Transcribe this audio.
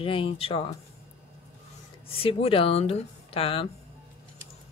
Gente, ó, segurando, tá?